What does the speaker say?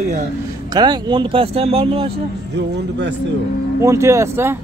Qarang, 10 pastda ham bormi shu? Yo'q, 10 pastda yo'q. 10 tepasida.